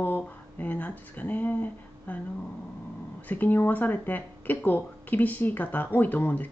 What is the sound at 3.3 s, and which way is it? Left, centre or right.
Speech, left.